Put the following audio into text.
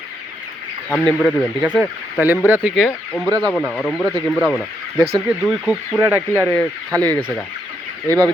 আপনি এম্বুরা দেবেন, ঠিক আছে? তাহলে এম্বুরা থেকে অম্বুরা যাবো না, আর অম্বুরা থেকে এম্বুরা যাবো না। দেখছেন কি দুই খুব পুরাটা ক্লিয়ারে খালি হয়ে গেছে গা। এইভাবে।